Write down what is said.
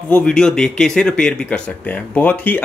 वो वीडियो देख के इसे रिपेयर भी कर सकते हैं। बहुत ही